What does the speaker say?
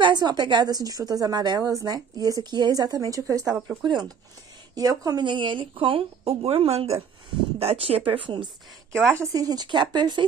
Tivesse uma pegada assim de frutas amarelas, né? E esse aqui é exatamente o que eu estava procurando. E eu combinei ele com o Gourmanga, da Tia Perfumes. Que eu acho assim, gente, que é a perfeição.